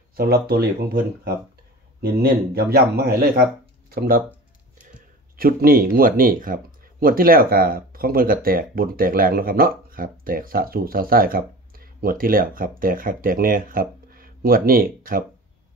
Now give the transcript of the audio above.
สำหรับตัวเลขของเพิ่นครับ เน้นๆ ย้ำๆ มาให้เลยครับ สำหรับชุดนี้งวดนี้ครับ งวดที่แล้วก็ของเพิ่นก็แตกบนแตกล่างเนาะครับเนาะครับ แตกสะสู่สะซ้ายครับ งวดที่แล้วครับ แตกคักแตกแน่ครับ งวดนี้ครับ